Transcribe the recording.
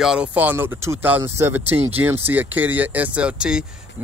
Auto, following up the 2017 GMC Acadia SLT.